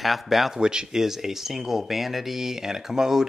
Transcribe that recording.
Half bath, which is a single vanity and a commode.